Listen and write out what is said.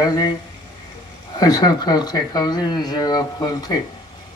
Ashokrao टेकावले, Vijayrao Kolte.